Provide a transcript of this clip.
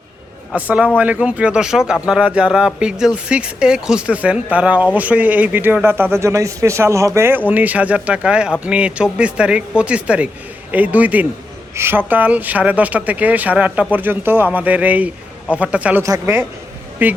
আসসালামু আলাইকুম প্রিয় দর্শক, আপনারা যারা পিক্সেল 6a খুঁজতেছেন তারা অবশ্যই এই ভিডিওটা তাদের জন্য স্পেশাল হবে। 19,000 টাকায় আপনি 24 তারিখ, 25 তারিখ এই দুই দিন সকাল 10:30 থেকে 8:30 পর্যন্ত আমাদের এই অফারটা চালু থাকবে।